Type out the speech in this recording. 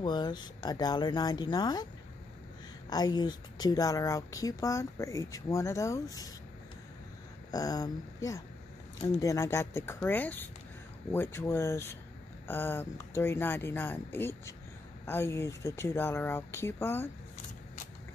Was $1.99. I used $2 off coupon for each one of those. Yeah. And then I got the Crest, which was $3.99 each. I used the $2 off coupon.